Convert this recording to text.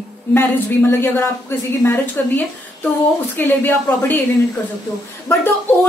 Marriage भी, मतलब कि अगर आपको किसी की मैरिज करनी है तो वो उसके लिए भी आप प्रॉपर्टी एलियनेट कर सकते हो। But the